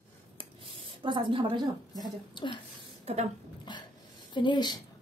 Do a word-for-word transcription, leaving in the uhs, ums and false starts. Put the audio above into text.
पुरा जाजोबनो हामारबाय जोङो, देखायदो, खतम, फिनिश।